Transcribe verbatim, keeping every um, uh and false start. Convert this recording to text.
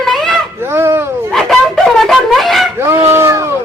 नहीं है? Attempt to murder नहीं है?